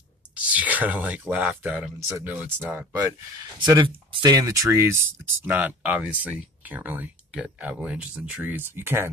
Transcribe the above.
She kind of like laughed at him and said, no, it's not. But instead of stay in the trees, it's not, obviously, can't really get avalanches in trees. You can.